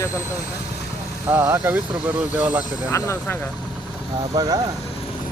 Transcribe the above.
हा हा का 20 रुपये रोज द्यावं लागतं त्यांना. अण्णा सांगा. हा बघा.